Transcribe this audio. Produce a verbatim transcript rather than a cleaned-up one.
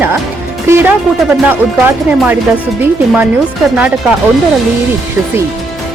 ಕ್ರೀಡಾಕೂಟವನ್ನ ಉದ್ಘಾಟನೆ ಮಾಡಿದ ಸುದ್ದಿ ನಿಮ್ಮ ನ್ಯೂಸ್ ಕರ್ನಾಟಕ ಒಂದರಲ್ಲಿ ವೀಕ್ಷಿಸಿ.